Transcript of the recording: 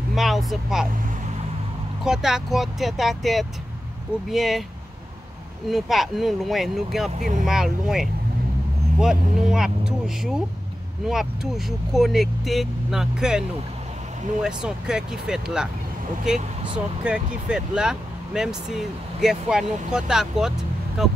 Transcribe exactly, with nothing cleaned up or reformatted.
Miles apart. Kòt a kòt, tèt a tèt, oubyen nou pa nou lwen, nou gen pil mile lwen. But nou ap toujou, nou ap toujou konekte nan kè nou. Nou wè son kè ki fèt la. Ok? Son kè ki fèt la, menm si defwa nou kòt a kòt.